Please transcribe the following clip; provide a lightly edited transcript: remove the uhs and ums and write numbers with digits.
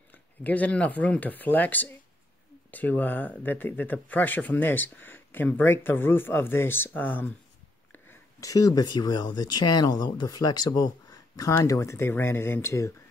It gives it enough room to flex to that the pressure from this can break the roof of this tube, if you will, the channel, the flexible conduit that they ran it into.